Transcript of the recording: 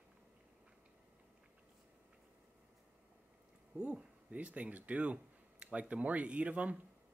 Ooh, these things do. Like, the more you eat of them,